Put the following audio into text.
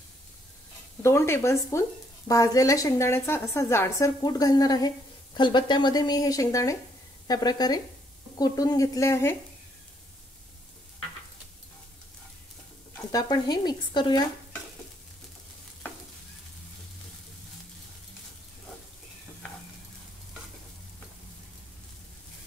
2 tablespoon भाजलेल्या शेंगदाण्याचा असा जाडसर कूट घालणार आहे. खलबत्त्यामध्ये मी हे शेंगदाणे या प्रकारे कुटून घेतले आहे. आता आपण हे मिक्स करूया.